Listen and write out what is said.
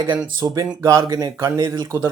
ഗായകൻ സുബിൻ ഗാർഗിന് കണ്ണീരിൽ കുതിർ.